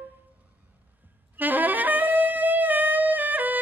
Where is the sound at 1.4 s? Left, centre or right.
Right.